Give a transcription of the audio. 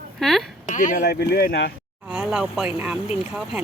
ฮะ กินอะไรไปเรื่อยนะ เราปล่อยน้ำดินเข้าแผ่น